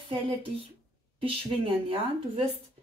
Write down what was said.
Fälle dich beschwingen, ja. Du wirst